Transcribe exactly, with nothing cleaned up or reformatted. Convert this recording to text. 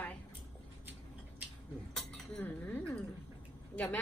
อืม เดี๋ยวแม่